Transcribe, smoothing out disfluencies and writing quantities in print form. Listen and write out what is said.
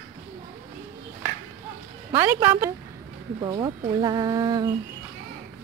Malik pelan-pelan. Dibawa pulang.